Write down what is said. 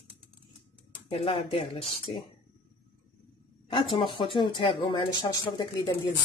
يلا غادي يغلى شتي. هانتوما خوتي وتابعوا معنا شحال شرب داك ليدام ديال.